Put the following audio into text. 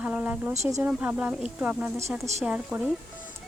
ভালো লাগলো, সেজন্য ভাবলাম একটু আপনাদের সাথে শেয়ার করি।